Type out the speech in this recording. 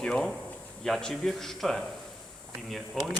Ja Ciebie chrzczę w imię Ojca.